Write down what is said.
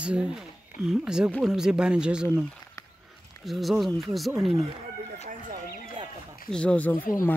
A zɛ gu'u nɔ zɛ bani nje zɔ nɔ. Zɔ zɔ zɔ mfo zɔ ni nɔ. Zɔ zɔ mfo ma.